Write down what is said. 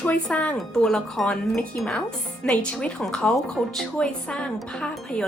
ช่วยสร้างตัวละคร Mickey Mouse ในชีวิตของเขาเขาช่วยสร้างภาพยนตร์